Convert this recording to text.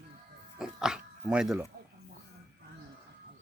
Mga idol, oh.